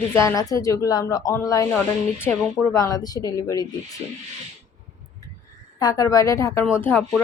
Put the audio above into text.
Design আছে যেগুলো আমরা অনলাইনে অর্ডার নিচ্ছি এবং পুরো বাংলাদেশে ডেলিভারি দিচ্ছি। ঢাকার বাইরে, ঢাকার মধ্যে আপুরা।